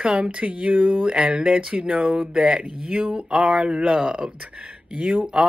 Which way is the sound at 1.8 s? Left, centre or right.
Right.